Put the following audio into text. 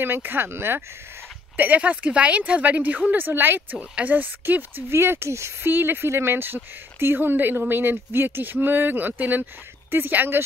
Kann, ja? Der fast geweint hat, weil ihm die Hunde so leid tun. Also es gibt wirklich viele, viele Menschen, die Hunde in Rumänien wirklich mögen und denen, die sich engagieren.